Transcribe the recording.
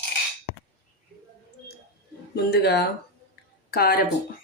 ముందుగా కారము.